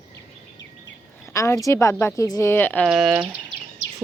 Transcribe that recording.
আর যে বাদবাকি যে।